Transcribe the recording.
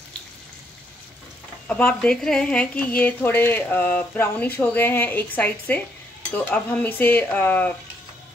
अब आप देख रहे हैं कि ये थोड़े ब्राउनिश हो गए हैं एक साइड से, तो अब हम इसे।